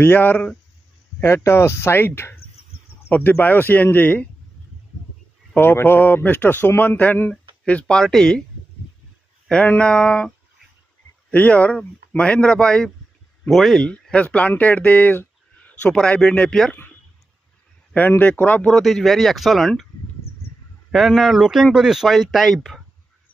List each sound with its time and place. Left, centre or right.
0.0 s speech: left
1.2 s speech: left
3.1 s speech: left
5.6 s speech: left
7.2 s a sound: left
7.9 s speech: centre
9.8 s speech: centre
11.3 s speech: left; by 13.8 s centre
14.1 s speech: left
17.9 s speech: left
18.7 s speech: centre
20.9 s speech: centre